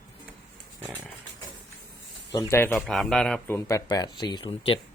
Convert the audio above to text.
สนใจสอบถามได้นะครับ 088407